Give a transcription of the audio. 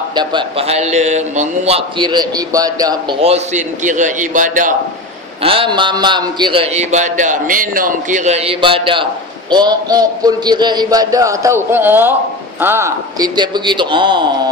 Dapat pahala, menguap kira ibadah, berosin kira ibadah, mamam kira ibadah, minum kira ibadah, o'ok pun kira ibadah. Tahu o'ok? Kita pergi tu, oh.